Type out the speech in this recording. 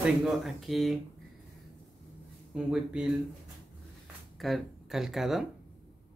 Tengo aquí un huipil calcado.